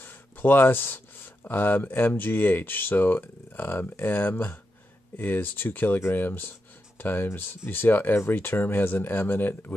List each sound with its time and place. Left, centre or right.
0.0 s speech: left